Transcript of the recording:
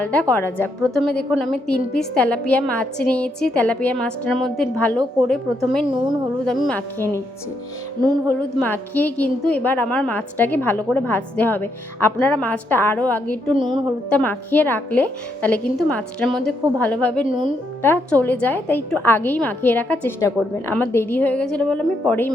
করা যাক। প্রথমে দেখুন আমি 3 পিস তেলাপিয়া মাছ নিয়েছি। তেলাপিয়া মাছটার মধ্যে ভালো করে প্রথমে নুন হলুদ আমি মাখিয়ে নিচ্ছি। নুন হলুদ মাখিয়ে কিন্তু এবার আমার মাছটাকে ভালো করে ভাজতে হবে। আপনারা মাছটা আরও আগে একটু নুন হলুদটা মাখিয়ে রাখলে তাহলে কিন্তু মাছটার মধ্যে খুব ভালোভাবে নুনটা চলে যায়, তাই একটু আগেই মাখিয়ে রাখার চেষ্টা করবেন। আমার দেরি হয়ে গেছিলো বলে আমি পরেই।